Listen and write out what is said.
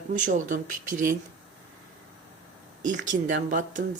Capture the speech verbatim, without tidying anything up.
Yapmış olduğum pipirin ilkinden battım.